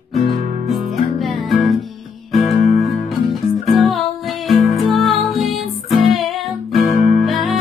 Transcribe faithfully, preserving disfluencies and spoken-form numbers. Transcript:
Stand by me. Darling, darling, stand by.